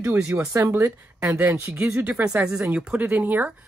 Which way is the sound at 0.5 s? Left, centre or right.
Right.